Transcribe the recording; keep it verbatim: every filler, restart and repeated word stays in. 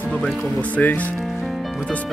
Tudo bem com vocês? Muitas